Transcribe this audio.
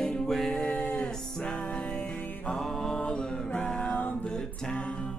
West side, all around the town.